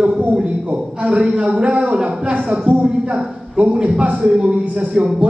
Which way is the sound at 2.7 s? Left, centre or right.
Right.